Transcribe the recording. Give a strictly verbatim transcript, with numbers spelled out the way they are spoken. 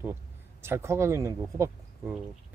또 잘 커가고 있는 그 호박 그.